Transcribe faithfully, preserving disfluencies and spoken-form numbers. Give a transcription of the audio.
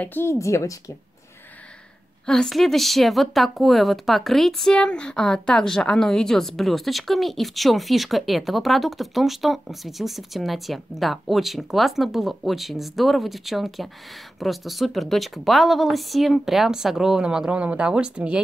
Такие девочки. А следующее вот такое вот покрытие. А, также оно идет с блесточками. И в чем фишка этого продукта? В том, что он светился в темноте. Да, очень классно было, очень здорово, девчонки. Просто супер. Дочка баловалась им, прям с огромным-огромным удовольствием. Я